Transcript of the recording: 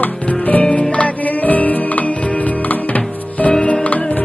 言いだけに。